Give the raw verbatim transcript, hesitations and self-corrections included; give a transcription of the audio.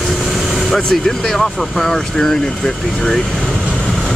Let's see, didn't they offer power steering in fifty-three?